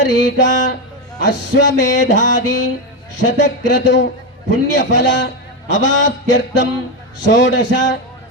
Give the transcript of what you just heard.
రీకా అశ్వమేధాది శతక్రతు పుణ్యఫల అవాప్త్యర్థం షోడశ.